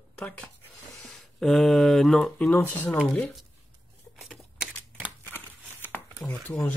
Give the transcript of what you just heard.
Tac. Non, une notice en anglais. On va tout ranger.